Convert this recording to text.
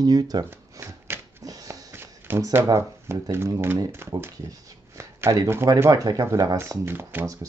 Minutes. Donc ça va, le timing, on est OK. Allez, donc on va aller voir avec la carte de la racine du coup, hein, ce que